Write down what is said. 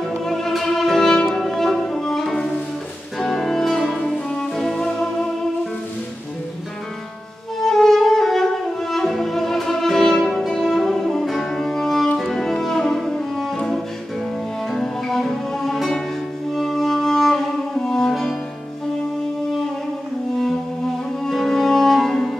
(no speech)